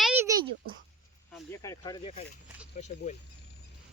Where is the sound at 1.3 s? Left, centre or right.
Centre.